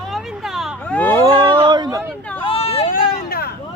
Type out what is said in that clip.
Govinda. Govinda. Govinda.